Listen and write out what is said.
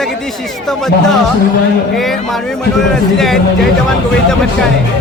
किती शिस्तबद्ध हे मानवी मनोरे रचले आहेत जय जवान गोविंद पथकाने.